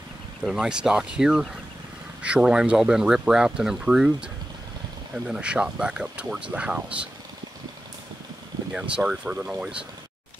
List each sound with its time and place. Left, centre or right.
0.5 s speech: centre
8.7 s speech: centre